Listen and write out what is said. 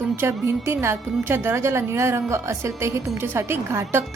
तुमच्या भिंतींना, तुमच्या दरवाजाला निळा रंग असेल तर हे तुमच्यासाठी घातक.